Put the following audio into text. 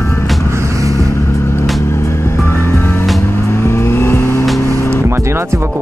Imaginați-vă că